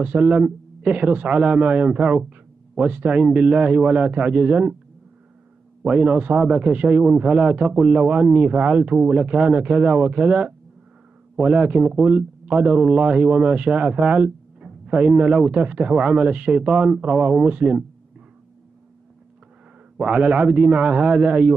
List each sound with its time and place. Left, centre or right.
0.0 s speech: right
5.9 s speech: centre
20.0 s speech: right